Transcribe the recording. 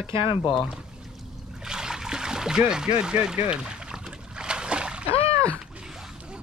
Cannonball. Good, good, good, good. Ah!